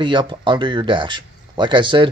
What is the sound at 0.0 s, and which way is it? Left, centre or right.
Speech, centre.